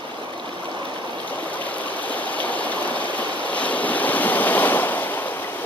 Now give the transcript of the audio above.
(no speech)